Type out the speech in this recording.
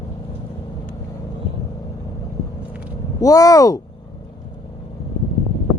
Wow!